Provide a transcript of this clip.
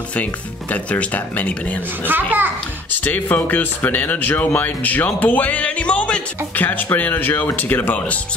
Think that there's that many bananas in this game. Stay focused. Banana Joe might jump away at any moment. Catch Banana Joe to get a bonus.